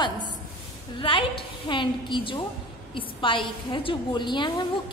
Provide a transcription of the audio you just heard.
Right hand की जो spike है, जो गोलियां हैं, वो।